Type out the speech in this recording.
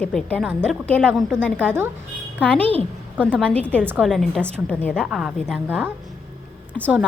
పెట్టాను. అందరికి ఒకేలాగా ఉంటుందని కాదు, కానీ కొంతమందికి తెలుసుకోవాలని ఇంట్రెస్ట్ ఉంటుంది కదా, ఆ విధంగా. సో.